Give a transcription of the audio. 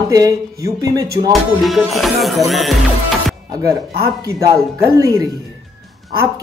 जानते हैं यूपी में चुनाव को लेकर कितना गर्मा गर्मी है। अगर आपकी दाल गल नहीं रही है, आपकी।